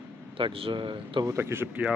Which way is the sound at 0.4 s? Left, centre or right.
Right.